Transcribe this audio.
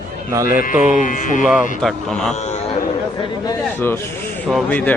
নাহলে তো ফুলা থাকতো না। তো সবই।